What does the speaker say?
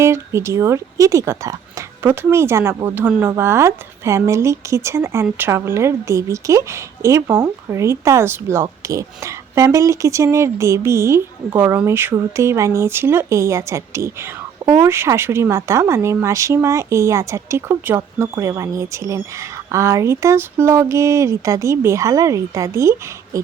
ভিডিওর ইতিকথা। প্রথমেই জানাবো ধন্যবাদ family kitchen and ট্রাভেলের দেবীকে এবং রিতাস ব্লগকে। ফ্যামিলি কিচেনের দেবী গরমের শুরুতেই বানিয়েছিল এই আচারটি। ওর শাশুড়ি মাতা মানে মাসিমা এই আচারটি খুব যত্ন করে বানিয়েছিলেন। আর রিতাস ব্লগে রীতাদি, বেহালার রীতাদি।